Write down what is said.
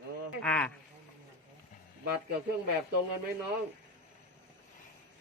บัตรกับเครื่องแบบตรงกันไหมน้อง